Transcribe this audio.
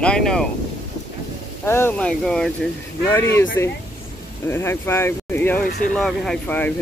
I know. Oh my God, not easy. High five. Yeah, she love high five.